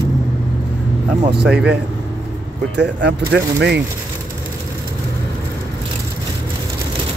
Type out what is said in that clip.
I'm gonna save that. I put that with me.